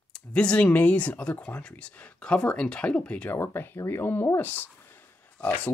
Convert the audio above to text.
Visiting Maze and Other Quandaries. Cover and title page artwork by Harry O. Morris. So